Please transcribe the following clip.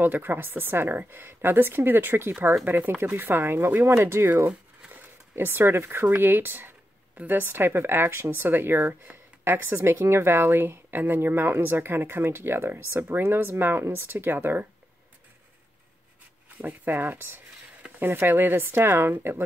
Across the center. Now this can be the tricky part, but I think you'll be fine. What we want to do is sort of create this type of action so that your X is making a valley and then your mountains are kind of coming together. So bring those mountains together like that. And if I lay this down, it looks